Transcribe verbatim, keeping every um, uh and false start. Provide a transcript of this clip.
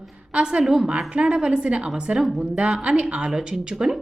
అసలు మాట్లాడవలసిన అవసరం ఉందా అని ఆలోచించుకొని.